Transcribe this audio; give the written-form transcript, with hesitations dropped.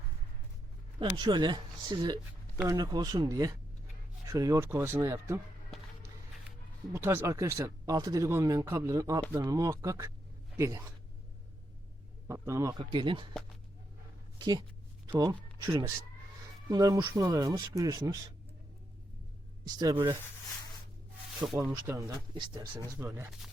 Ben şöyle size örnek olsun diye şöyle yoğurt kovasına yaptım. Bu tarz arkadaşlar altı delik olmayan kabların altlarını muhakkak delin. Altlarını muhakkak delin ki tohum çürümesin. Bunlar muşmulalarımız, görüyorsunuz. İster böyle çok olmuşlarından, isterseniz böyle.